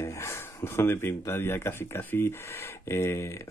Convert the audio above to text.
¿no? De pintar ya casi casi.